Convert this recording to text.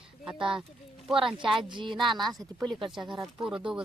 आता पोरांची आजी नाना असं ती पलीकडच्या घरात पोरं दोघं.